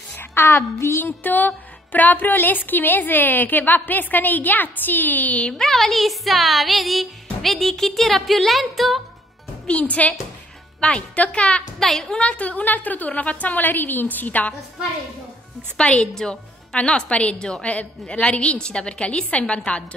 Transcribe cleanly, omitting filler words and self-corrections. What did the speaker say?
Ha vinto proprio l'eschimese che va a pesca nei ghiacci. Brava Alissa, vedi? Vedi chi tira più lento vince. Vai, tocca, dai, un altro turno, facciamo la rivincita. Lo spareggio. Spareggio. Ah no, spareggio, la rivincita perché Alissa è in vantaggio.